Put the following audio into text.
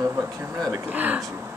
About camera etiquette, don't you?